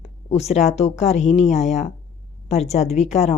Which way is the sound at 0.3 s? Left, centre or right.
Left.